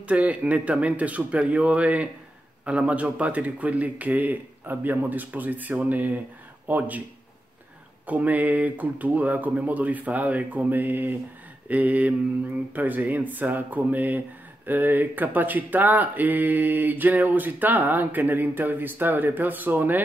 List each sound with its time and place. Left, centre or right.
0.0 s speech: centre
8.1 s speech: right